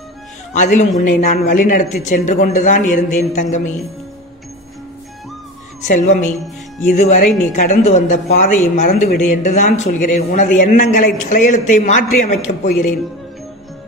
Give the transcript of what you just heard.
அதிலும் உன்னை நான் வழிநடத்தி சென்று கொண்டுதான் இருந்தேன் தங்கமே. செல்வமே, இதுவரை நீ கடந்து வந்த பாதையை மறந்துவிடு என்றுதான் சொல்கிறேன். உனது எண்ணங்களை, தலையெழுத்தை மாற்றி அமைக்கப் போகிறேன்.